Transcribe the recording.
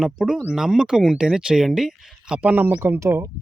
అప్పుడు నమ్మకం ఉంటేనే చేయండి. అపనమ్మకంతో.